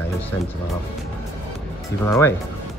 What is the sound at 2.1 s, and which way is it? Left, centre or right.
Speech, centre.